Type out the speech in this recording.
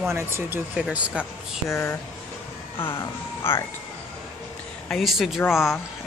Wanted to do figure sculpture art. I used to draw.